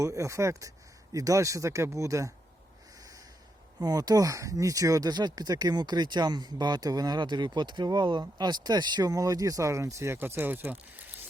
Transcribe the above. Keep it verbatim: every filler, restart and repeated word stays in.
Ефект і далі таке буде. О, то нічого держать під таким укриттям, багато виноградарів пооткривало. А те, що молоді саджанці, як оце ось.